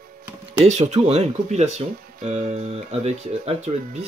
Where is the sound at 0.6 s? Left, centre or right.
Right.